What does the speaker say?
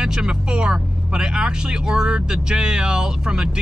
Mentioned before, but I actually ordered the JL from a